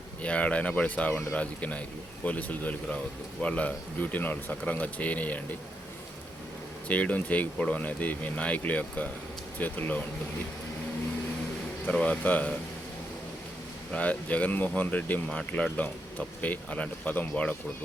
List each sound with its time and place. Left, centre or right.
0.2 s speech: centre
6.8 s speech: centre
11.9 s speech: centre
13.9 s speech: centre
15.3 s speech: centre